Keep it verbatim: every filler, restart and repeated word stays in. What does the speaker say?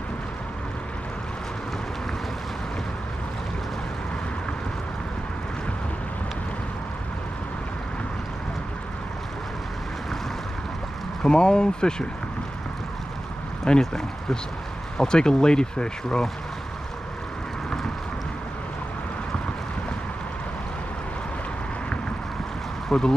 Come on, fisher. Anything. Just, I'll take a ladyfish, bro. For the